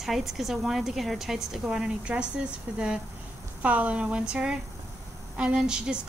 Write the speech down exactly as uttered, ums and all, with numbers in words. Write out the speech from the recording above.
Tights, 'cause I wanted to get her tights to go on any dresses for the fall and the winter. And then she just